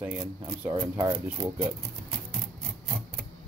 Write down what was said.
Saying. I'm sorry, I'm tired. I just woke up.